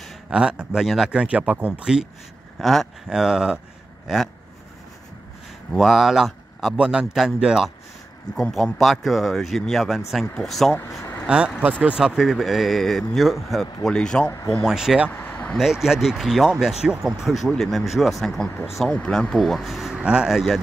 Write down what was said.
Hein, ben, il n'y en a qu'un qui n'a pas compris. Hein, hein. Voilà, à bon entendeur. Il ne comprend pas que j'ai mis à 25%, hein, parce que ça fait mieux pour les gens, pour moins cher. Mais il y a des clients, bien sûr, qu'on peut jouer les mêmes jeux à 50% au plein pot. Hein. Il y a